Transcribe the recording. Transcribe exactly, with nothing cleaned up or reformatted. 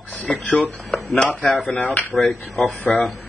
It should not have an outbreak of uh,